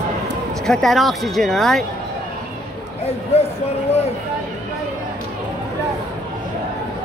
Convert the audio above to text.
Let's cut that oxygen, all right? Hey, rest right away.